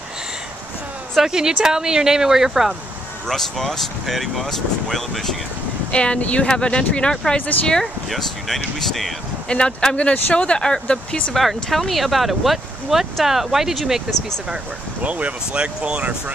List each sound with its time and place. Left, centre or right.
1.1 s speech: centre
3.3 s speech: centre
5.9 s speech: left
7.8 s speech: centre
9.5 s speech: centre
11.3 s speech: centre
15.0 s speech: right